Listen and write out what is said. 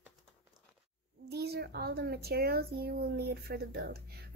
These are all the materials you will need for the build.